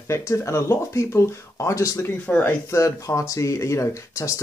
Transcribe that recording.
Effective, and a lot of people are just looking for a third party, you know,